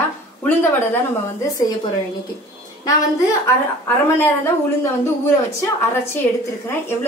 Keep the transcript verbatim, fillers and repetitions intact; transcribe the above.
உளுந்த வடை தான் நம்ம வந்து செய்ய போறோம் இன்னைக்கு. நான் வந்து அரை அரை மணி நேரம் தான் உளுந்தை வந்து ஊற வச்சு அரைச்சி எடுத்திருக்கிறேன். எவ்வளவு